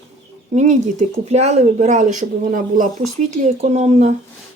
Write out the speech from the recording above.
Мені діти купляли, вибирали, щоб вона була по світлі економна.